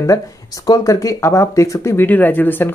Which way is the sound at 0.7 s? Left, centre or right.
Left.